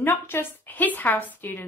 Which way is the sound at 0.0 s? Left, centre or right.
Left.